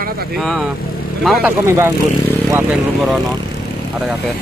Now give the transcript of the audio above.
Heeh. Mau tak kome bangun kabeh nglumpur rono. Arek kabeh.